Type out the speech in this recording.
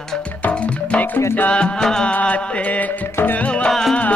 Kedah hate.